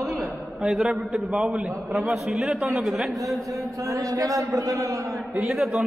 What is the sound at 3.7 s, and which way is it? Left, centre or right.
A man's voice, right.